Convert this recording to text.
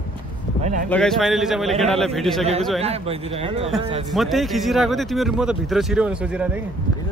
ल guys, finally चाहिँ मैले केटाहरूलाई भेटिसकेको छु होइन। म त्यही खिचिरहेको थिएँ, तिमीहरू म त भित्र छिर्यो भनेर सोचिरहेको थिएँ कि।